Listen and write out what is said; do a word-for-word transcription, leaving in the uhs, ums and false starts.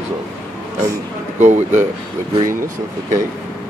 On and go with the, the greenness of the cake.